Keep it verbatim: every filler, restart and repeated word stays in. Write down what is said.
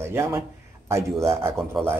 Llama, ayuda a controlar.